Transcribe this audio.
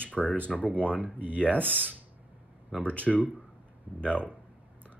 Prayer is number one, yes. Number two, no.